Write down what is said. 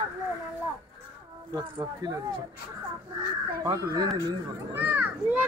வா, வா, கீழே இறங்கு, வா. பார்க்கணும், நின்று நின்று பார்க்கணும்.